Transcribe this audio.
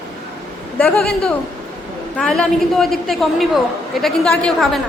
দেখো কিন্তু, নাহলে আমি কিন্তু ওই দিকটাই কম নিব, এটা কিন্তু আর কেউ খাবে না।